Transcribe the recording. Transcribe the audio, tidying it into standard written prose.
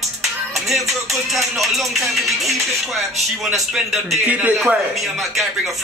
I'm here for a good time, not a long time. Can you keep it quiet? She wanna spend a day in her Keep it quiet. life with me and my guy bring a.